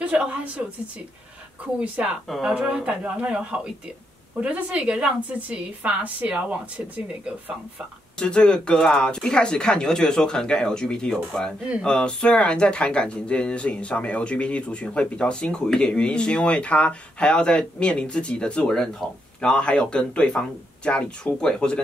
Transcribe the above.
就觉得哦，还是我自己哭一下，然后就会感觉好像有好一点。我觉得这是一个让自己发泄然后往前进的一个方法。其实这个歌啊，一开始看你会觉得说可能跟 LGBT 有关。虽然在谈感情这件事情上面，LGBT 族群会比较辛苦一点，原因是因为他还要在面临自己的自我认同，然后还有跟对方家里出柜，或是跟。